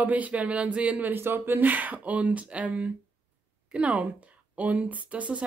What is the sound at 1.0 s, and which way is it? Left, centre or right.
Speech, right.